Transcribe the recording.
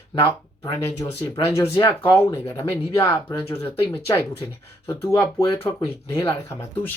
နောက် Brandon Johnson Brandon Johnson ကကောင်းနေဗျာ။ဒါပေမဲ့နည်းပြ Brandon Johnson သိပ်မကြိုက်ဘူးထင်တယ်ဆိုတော့ သူကပွဲထွက်ခွင့်နည်းလာတဲ့ခါမှာသူ့